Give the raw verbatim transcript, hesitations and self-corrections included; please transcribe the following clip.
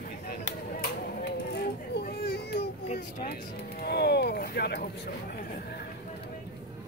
Good stretch. Oh, God, I hope so.